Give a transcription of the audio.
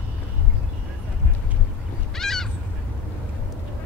(no speech)